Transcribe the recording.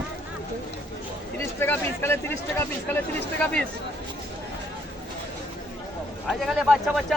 30 টাকা পিস, খালি 30 টাকা পিস, খালি 30 টাকা পিস। আজ খালি বাচ্চা বাচ্চা।